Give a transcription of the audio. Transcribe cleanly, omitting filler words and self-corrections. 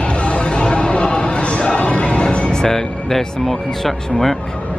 So there's some more construction work.